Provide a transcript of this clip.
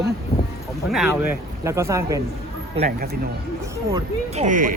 มทั้งอ่าวเลย แล้วก็สร้างเป็นแหล่งคาสิโน โคตรเท่